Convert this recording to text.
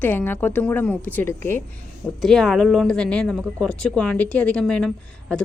തേങ്ങാക്കൊത്തും കൂടെ മൂപ്പിച്ചെടുക്കേ. ഒത്തിരി ആളുള്ളതുകൊണ്ട് തന്നെ നമുക്ക് കുറച്ച് ക്വാണ്ടിറ്റി അധികം വേണം. അത്.